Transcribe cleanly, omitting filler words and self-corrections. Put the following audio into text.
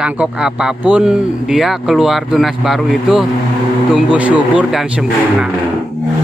Cangkok apapun dia keluar tunas baru itu tumbuh subur dan sempurna.